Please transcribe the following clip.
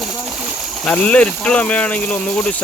നല്ല ഇരുട്ടുള്ള സമയമാണെങ്കിൽ ഒന്നുകൂടി.